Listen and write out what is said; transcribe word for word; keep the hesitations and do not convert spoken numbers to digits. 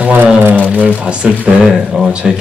상황을 봤을 때 어, 제.